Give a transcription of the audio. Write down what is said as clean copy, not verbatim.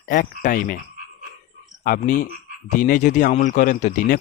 এক টাইমে। আপনি দিনে যদি আমল করেন তো দিনে।